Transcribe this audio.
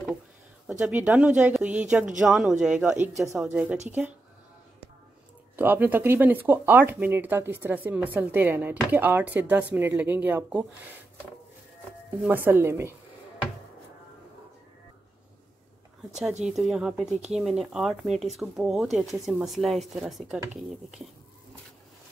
और जब ये डन हो जाएगा तो ये यकजान हो जाएगा, एक जैसा हो जाएगा, ठीक है। तो आपने तकरीबन इसको 8 मिनट तक इस तरह से मसलते रहना है, ठीक है। 8 से 10 मिनट लगेंगे आपको मसलने में। अच्छा जी, तो यहाँ पे देखिए मैंने 8 मिनट इसको बहुत ही अच्छे से मसला है इस तरह से करके, ये देखें।